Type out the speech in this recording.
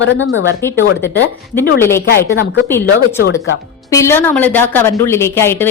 ഒന്ന് നിവർത്തിയിട്ട് കൊടുത്തിട്ട് ഇതിന്റെ ഉള്ളിലേക്കായിട്ട് നമുക്ക് പില്ലോ വെച്ച് കൊടുക്കാം. പില്ലോ നമ്മൾ ഇതാ കവറിന്റെ ഉള്ളിലേക്കായിട്ട്.